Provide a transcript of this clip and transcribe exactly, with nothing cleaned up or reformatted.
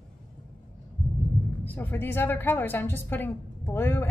So for these other colors, I'm just putting blue.